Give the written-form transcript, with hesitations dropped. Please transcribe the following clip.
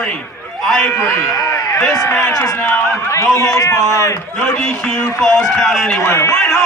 I agree. This match is now no holds barred, no DQ, falls count anywhere. Why not?